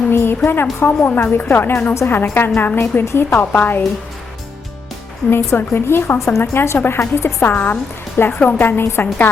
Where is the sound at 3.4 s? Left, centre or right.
Left.